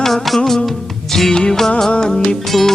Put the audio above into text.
నాకు జీవాన్ని.